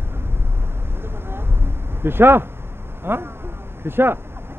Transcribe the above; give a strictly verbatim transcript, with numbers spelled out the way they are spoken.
Krisha, Huh? Krisha.